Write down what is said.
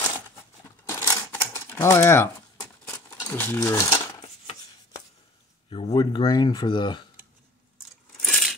Oh yeah, this is your wood grain for the